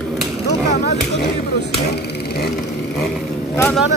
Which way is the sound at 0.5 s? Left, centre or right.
Left.